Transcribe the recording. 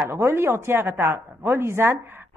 Relie entière تاع Relizane.